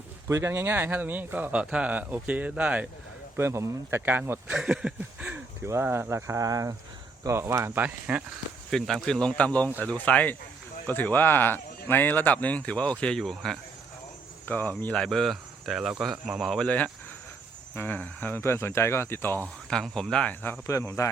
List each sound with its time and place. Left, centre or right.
0.3 s speech: right; by 2.8 s centre
3.3 s speech: right
4.0 s speech: right
4.5 s a sound: centre
5.6 s speech: right
6.4 s speech: right
7.9 s a sound: centre
8.7 s speech: centre
14.4 s speech: left
15.0 s speech: centre
16.6 s speech: centre
19.7 s speech: centre
20.7 s a man's voice: left